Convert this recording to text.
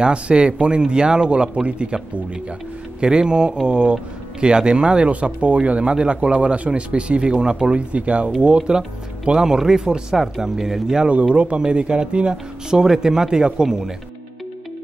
Pone en diálogo la política pública. Queremos que además de los apoyos, además de la colaboración específica una política u otra, podamos reforzar también el diálogo Europa-América Latina sobre temáticas comunes.